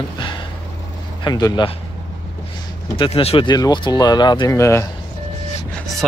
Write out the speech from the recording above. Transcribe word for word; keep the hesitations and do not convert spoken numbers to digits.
الحمد لله داتنا شوية ديال الوقت والله العظيم.